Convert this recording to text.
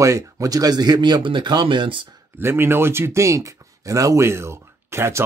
I want you guys to hit me up in the comments. Let me know what you think, and I will catch all.